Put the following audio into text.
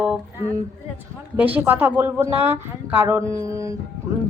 বেশি কথা বলবো না, কারণ।